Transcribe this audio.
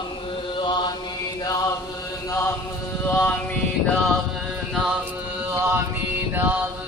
ム阿弥陀仏、ナム阿弥陀仏、ナム阿弥陀仏。